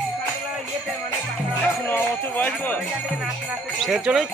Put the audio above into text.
109 বছর বয়স গো। সেজন্যই।